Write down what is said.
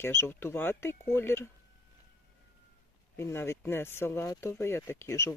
Жовтуватий колір. Він навіть не салатовий, а такий.